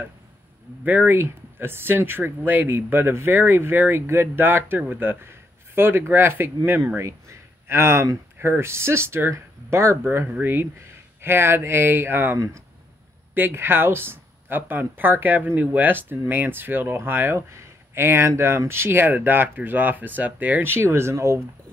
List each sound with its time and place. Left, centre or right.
0.8 s speech: right
7.0 s speech: right
10.4 s speech: right
17.5 s speech: right
20.7 s speech: right